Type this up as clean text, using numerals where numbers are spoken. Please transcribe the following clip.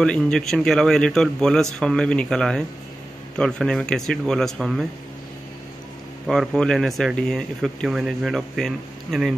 Injection के अलावा एलिटोल bolus form में भी निकला है, टोल्फेनेमिक acid bolus form में। पावरफुल NSAID है, effective management of pain and.